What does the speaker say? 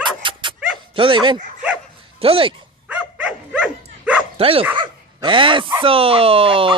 Klondike, ven. Klondike. Tráelos. ¡Eso!